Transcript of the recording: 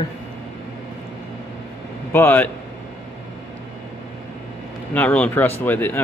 But I'm not real impressed the way that,